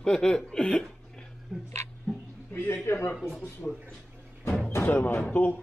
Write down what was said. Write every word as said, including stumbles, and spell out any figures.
Me hear camera come for sure. Sorry, man. Two.